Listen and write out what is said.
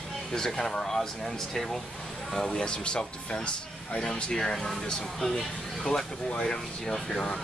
This is kind of our odds and ends table. We have some self-defense items here, and then just some cool collectible items, you know, for your